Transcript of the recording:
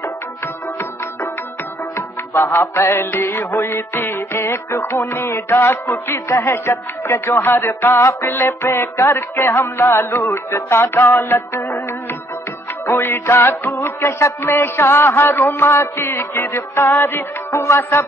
वहाँ फैली हुई थी एक खूनी डाकू की दहशत के जो हर काफिले पे करके हमला लूटता दौलत। हुई डाकू के शक में शाह रुमा की गिरफ्तारी, हुआ सब।